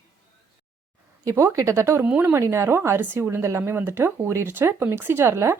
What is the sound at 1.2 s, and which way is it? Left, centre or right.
Speech, right.